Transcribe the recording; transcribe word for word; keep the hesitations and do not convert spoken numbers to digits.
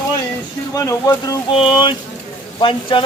ऐंशी रुपये, नव्वद रुपये, पंच्याण्णव.